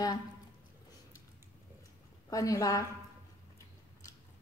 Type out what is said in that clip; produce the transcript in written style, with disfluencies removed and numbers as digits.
ข้อนี้ว่า